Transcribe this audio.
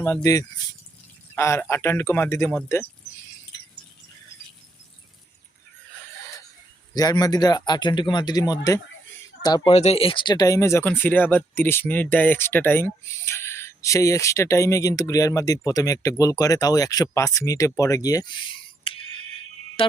Madrid আর আটলান্টিকো মাদ্রিদের মধ্যে। Real Madrid আর আটলান্টিকো মাদ্রিদের মধ্যে। তারপরে যে এক্সট্রা টাইমে যখন ফিরে আবার 30 মিনিট দেয় এক্সট্রা টাইম, সেই এক্সট্রা টাইমে কিন্তু রিয়াল মাদ্রিদ প্রথমে একটা গোল করে, তাও 105 মিনিটের পরে গিয়ে।